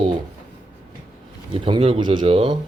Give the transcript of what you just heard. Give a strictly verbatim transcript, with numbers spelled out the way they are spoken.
이게 병렬 구조죠.